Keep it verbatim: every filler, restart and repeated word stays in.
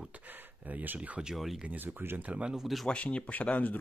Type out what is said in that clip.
Jeżeli chodzi o Ligę Niezwykłych Dżentelmenów, gdyż właśnie nie posiadając